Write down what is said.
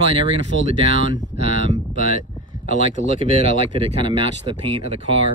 Probably never gonna fold it down, but I like the look of it. I like that it kind of matched the paint of the car.